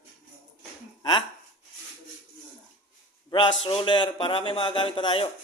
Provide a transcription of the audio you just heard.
Ha? Brush, roller, para may mga gamit pa tayo.